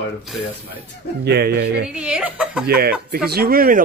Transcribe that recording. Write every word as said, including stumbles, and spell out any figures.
Of T S, mate. Yeah, yeah, yeah. An idiot. Yeah, because you were in a